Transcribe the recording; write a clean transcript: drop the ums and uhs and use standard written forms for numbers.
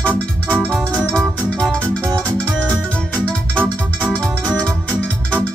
(no speech)